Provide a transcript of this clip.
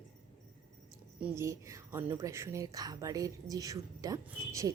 যে অন্নপ্রাশনের খাবারের যে শ্যুটটা।